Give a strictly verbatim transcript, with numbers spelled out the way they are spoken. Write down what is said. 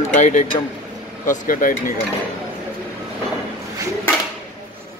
Tight, एकदम कस के tight नहीं करना।